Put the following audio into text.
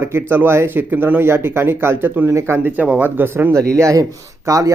Market चालू आहे. शेतकरी मित्रांनो, या ठिकाणी कालच्या तुलनेने कांद्याच्या भावात घसरण झालेली आहे. काल.